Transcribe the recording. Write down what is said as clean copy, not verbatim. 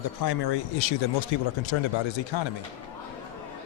The primary issue that most people are concerned about is the economy.